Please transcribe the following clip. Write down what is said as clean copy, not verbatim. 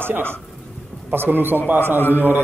Science. Parce que nous ne sommes pas sans ignorer.